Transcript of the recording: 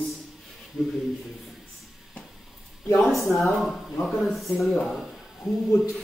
Euclidean field friends. Be honest now, I'm not going to single you out. Who would